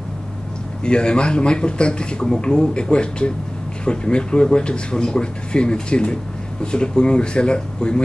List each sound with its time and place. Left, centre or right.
0.8 s speech: left